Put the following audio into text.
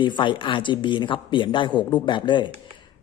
ไฟ RGB นะครับ เปลี่ยนได้ 6 รูปแบบเลย